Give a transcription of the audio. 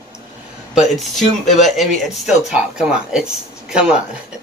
But it's too. But I mean, it's still top. Come on, come on.